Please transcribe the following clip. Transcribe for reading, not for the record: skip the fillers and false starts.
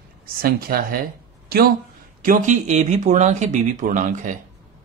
संख्या है। क्यों? क्योंकि a भी पूर्णांक है, b भी पूर्णांक है।